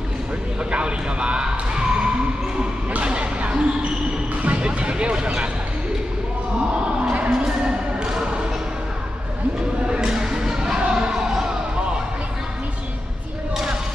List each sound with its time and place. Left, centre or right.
0.7 s speech: right
2.9 s music: right
5.2 s speech: right
6.9 s a sound: right
9.8 s a sound: centre
10.9 s music: centre